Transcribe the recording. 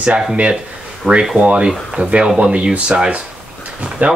Sack mitt, great quality, available in the youth size. Now